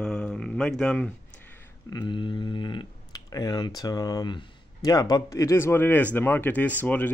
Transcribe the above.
make them. Yeah, but it is what it is. The market is what it